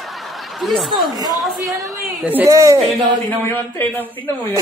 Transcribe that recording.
Bilis na. Baka kasi ano eh. Hindi! Tingnan mo yung antena. Tingnan mo yan.